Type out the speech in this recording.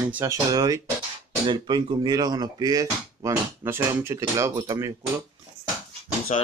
Ensayo de hoy en el Point Cumbiero con los pibes. Bueno, no se ve mucho el teclado porque está medio oscuro. Vamos a ver.